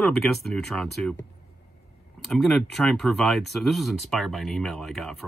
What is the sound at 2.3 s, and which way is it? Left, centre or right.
Speech, centre.